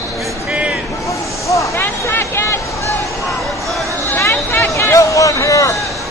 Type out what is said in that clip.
10 seconds. 10 seconds. Get one here.